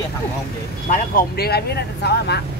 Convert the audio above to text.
Thằng không vậy? Mà nó khùng đi, em biết nó sao mà.